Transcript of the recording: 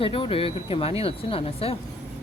재료를 그렇게 많이 넣지는 않았어요.